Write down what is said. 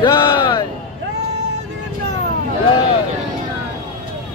ଜୟ।